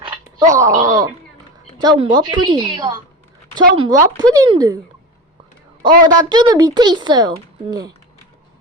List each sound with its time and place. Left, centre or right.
0.0 s roaring cats: centre
0.5 s a woman's voice: centre
6.1 s speech: centre